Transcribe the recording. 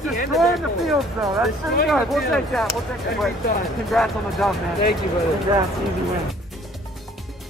Destroying the fields, though. That's pretty good. We'll take that. We'll take that. Congrats on the dub, man. Thank you, brother. Congrats. Easy win.